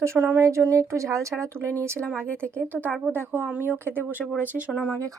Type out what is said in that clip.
তো সোনামায়ের জন্য একটু ঝাল ছাড়া তুলে নিয়েছিলাম আগে থেকে। তো তারপর দেখো আমিও খেতে বসে পড়েছি, সোনামাকে।